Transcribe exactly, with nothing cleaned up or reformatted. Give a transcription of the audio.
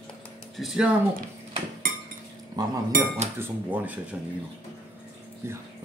Ci siamo. Mamma mia, quanti sono buoni, Giannino. Via.